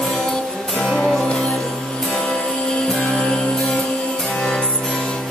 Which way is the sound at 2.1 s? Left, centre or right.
Centre.